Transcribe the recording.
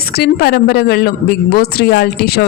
Screen പരമ്പരകളിലും big boss reality.